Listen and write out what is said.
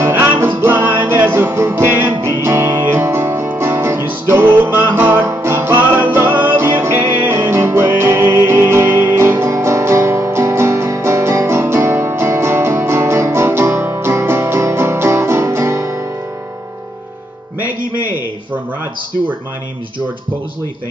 I'm as blind as a fool can be. You stole my heart, but I love you anyway. Maggie May from Rod Stewart. My name is George Possley.